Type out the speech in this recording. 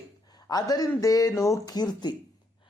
ಅದರಿಂದೇನು ಕೀರ್ತಿ.